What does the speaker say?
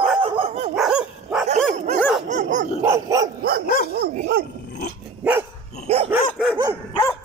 (no speech)